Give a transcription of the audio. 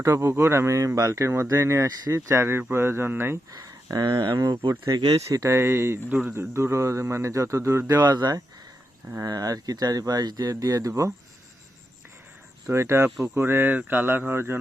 ছোট পুকুর, আমি বালতির মধ্যেই নিয়ে আসছি, চারির প্রয়োজন নাই। আমি উপর থেকে সেটাই দূর দূর মানে যত দূর দেওয়া যায় আর কি চারিপাশ দিয়ে দিয়ে দিব। তো এটা পুকুরের কালার হওয়ার জন্য।